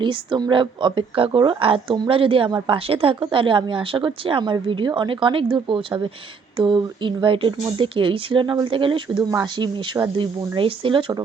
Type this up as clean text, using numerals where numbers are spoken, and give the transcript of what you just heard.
Please তোমরা অপেক্ষা করো, আর তোমরা যদি আমার পাশে থাকো তাহলে আমি আশা করছি আমার ভিডিও অনেক অনেক দূর পৌঁছাবে। তো ইনভাইটেড মধ্যে কেউই ছিল না বলতে গেলে, শুধু মাসি, মেসো আর দুই বোনরা এসেছিলো, ছোটো।